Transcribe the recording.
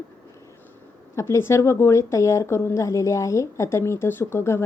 आपले सर्व गोळे तयार करून झालेले आहे. आता मी इथं सुकं गव्हा.